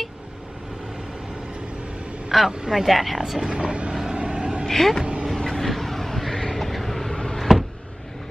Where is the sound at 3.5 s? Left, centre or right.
Right.